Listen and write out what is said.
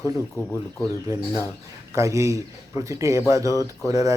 কখনো কবুল করবেন না। কাজেই প্রতিটা এবাদত করার।